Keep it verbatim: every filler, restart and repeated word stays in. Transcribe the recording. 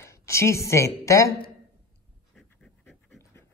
C sette.